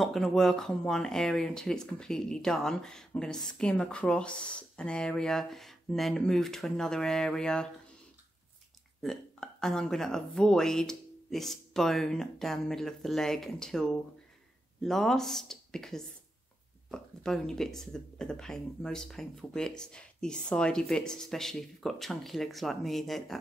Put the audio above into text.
Not going to work on one area until it's completely done. I'm going to skim across an area and then move to another area, and I'm going to avoid this bone down the middle of the leg until last, because the bony bits are the most painful bits. These sidey bits, especially if you've got chunky legs like me, that